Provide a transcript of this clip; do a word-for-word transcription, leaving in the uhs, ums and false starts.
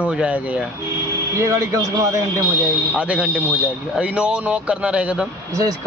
हो जाएगा यार? ये गाड़ी कम से कम आधे घंटे में हो जाएगी। आधे घंटे में हो जाएगी। अभी नो नो करना रहेगा एकदम। इसे।